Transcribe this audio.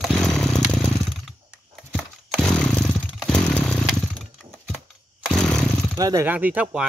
Để gang ti thấp quá.